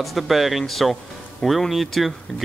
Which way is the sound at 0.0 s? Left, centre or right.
Centre.